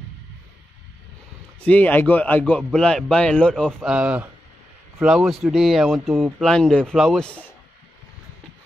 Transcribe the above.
See, I got buy a lot of flowers today. I want to plant the flowers.